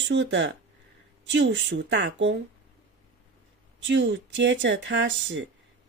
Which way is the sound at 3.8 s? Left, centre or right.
Right.